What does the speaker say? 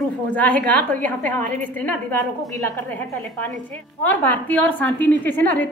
हो जाएगा। तो यहाँ पे हमारे मिस्त्री ना दीवारों को गीला कर रहे हैं पहले पानी से, और भारती और शांति नीचे से ना रेत।